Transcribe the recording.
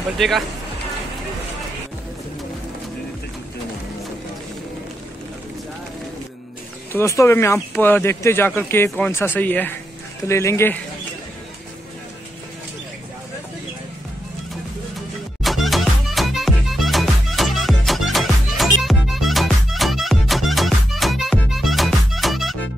Birthday का। तो दोस्तों अभी हम यहाँ पर देखते जा कर के कौन सा सही है तो ले लेंगे।